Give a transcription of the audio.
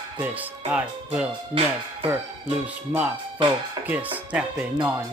This I will never lose my focus. Snapping on.